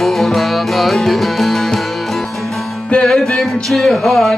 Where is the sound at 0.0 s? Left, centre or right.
Centre.